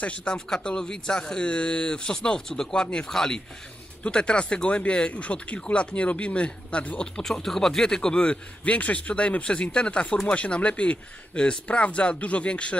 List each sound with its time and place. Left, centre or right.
0.0 s speech: centre
7.2 s speech: centre